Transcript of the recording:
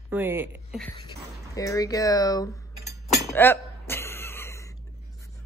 Wait. Here we go. Up.